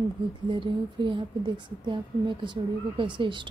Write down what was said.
गूँथ ले रही हूँ। फिर यहाँ पे देख सकते हैं आप मैं कचौड़ियों को कैसे।